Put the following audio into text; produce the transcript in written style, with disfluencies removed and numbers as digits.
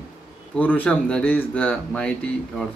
Purusham, that is the mighty Lord.